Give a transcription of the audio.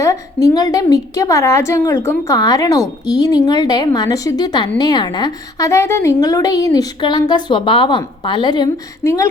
നിങ്ങളുടെ മിക്ക പരാജയങ്ങൾക്കും കാരണവും ഈ നിങ്ങളുടെ മനഃശുദ്ധി തന്നെയാണ്. അതായത് നിങ്ങളുടെ ഈ നിഷ്കളങ്ക സ്വഭാവം പലരും നിങ്ങൾ.